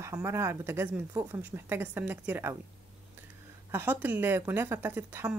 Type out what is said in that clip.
بحمرها على البوتاجاز من فوق، فمش محتاجه السمنة كتير قوي. هحط الكنافه بتاعتي تتحمر.